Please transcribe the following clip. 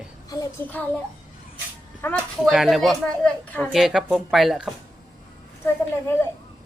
ຫັ້ນແຫຼະ ຂີ້ຄ້ານແລ້ວ ເອົາມา ขี้คร้านแล้วบ่ โอเคครับผม ไปละครับ ช่วยกันเลยเอื้อย.